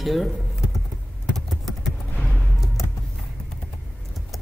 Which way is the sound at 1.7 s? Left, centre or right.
Centre.